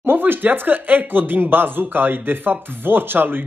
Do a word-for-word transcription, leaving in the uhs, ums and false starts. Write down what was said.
Mă, voi știați că Echo din Bazooka e de fapt vocea lui